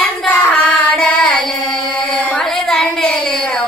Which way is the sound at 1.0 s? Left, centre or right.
Centre.